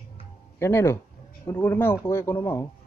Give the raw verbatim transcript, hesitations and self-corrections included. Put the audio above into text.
Kene lho. Kono kono mau, kowe kono mau.